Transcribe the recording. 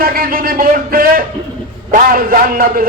যদি ভোট দেয় তার জান্নাতে।